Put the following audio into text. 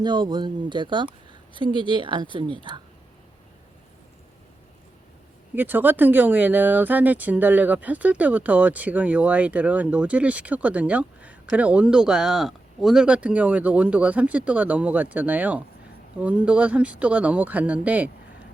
문제가 생기지 않습니다. 이게 저 같은 경우에는 산에 진달래가 폈을 때부터 지금 요 아이들은 노지를 시켰거든요. 그래 온도가 오늘 같은 경우에도 온도가 30도가 넘어갔잖아요. 온도가 30도가 넘어갔는데